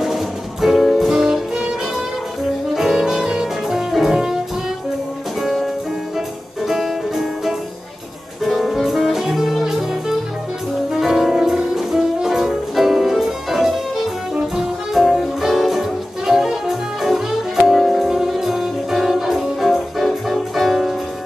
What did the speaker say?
(no speech)